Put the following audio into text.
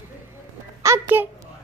Okay.